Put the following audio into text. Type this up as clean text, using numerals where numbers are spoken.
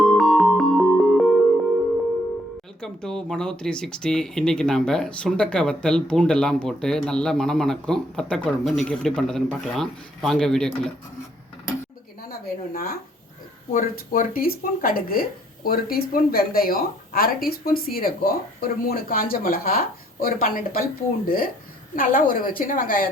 Welcome to Mano 360. இன்றைக்கி நாம் சுண்டக்காய் வத்தல் பூண்டெல்லாம் போட்டு நல்லா மணமணக்கும் வத்த குழம்பு இன்றைக்கி எப்படி பண்ணுறதுன்னு பார்க்கலாம். வாங்க வீடியோக்குள்ளே. குழம்புக்கு என்னென்ன வேணும்னா ஒரு டீஸ்பூன் கடுகு, ஒரு டீஸ்பூன் வெந்தயம், அரை டீஸ்பூன் சீரகம், ஒரு 3 காஞ்ச மிளகா, ஒரு 12 பல் பூண்டு, நல்லா ஒரு சின்ன வெங்காயம்.